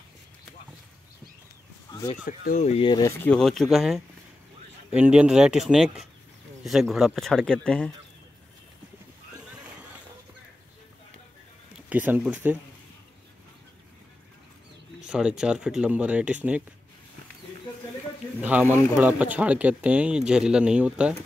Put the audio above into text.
देख सकते हो ये रेस्क्यू हो चुका है। Indian rat snake, जिसे घोड़ा पछाड़ कहते हैं, किशनपुर से 4.5 फीट लंबा रेट स्नेक, धामन घोड़ा पछाड़ कहते हैं। ये जहरीला नहीं होता है।